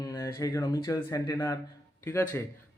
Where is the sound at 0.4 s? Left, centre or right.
Left.